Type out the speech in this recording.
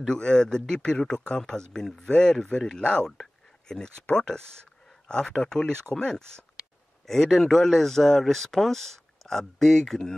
The DP Ruto camp has been very, very loud in its protests after Atwoli's comments. Aden Duale's response, a big